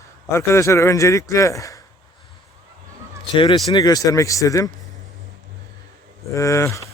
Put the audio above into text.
Arkadaşlar, öncelikle çevresini göstermek istedim.